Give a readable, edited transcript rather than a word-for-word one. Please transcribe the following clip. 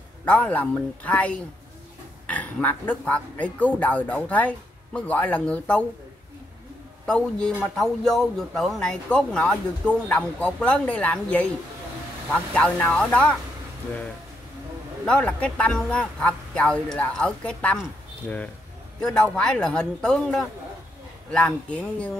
Đó là mình thay mặt Đức Phật để cứu đời độ thế mới gọi là người tu. Tu gì mà thâu vô vừa tượng này cốt nọ vừa chuông đồng cột lớn để làm gì? Phật trời nào ở đó? Đó là cái tâm đó. Phật trời là ở cái tâm, chứ đâu phải là hình tướng đó. Làm chuyện như.